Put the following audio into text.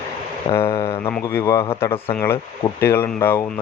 നമുക്ക് വിവാഹ തടസ്സങ്ങൾ, കുട്ടികളുണ്ടാവുന്ന.